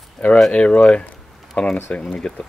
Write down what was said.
All right, hey Roy, hold on a second. Let me get the